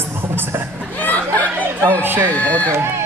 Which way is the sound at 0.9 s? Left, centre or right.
Left.